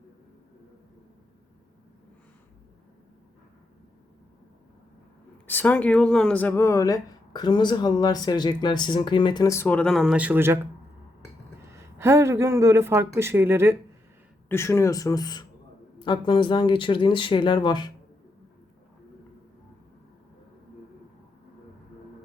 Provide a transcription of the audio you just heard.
Sanki yollarınıza böyle kırmızı halılar serecekler. Sizin kıymetiniz sonradan anlaşılacak. Her gün böyle farklı şeyleri düşünüyorsunuz. Aklınızdan geçirdiğiniz şeyler var.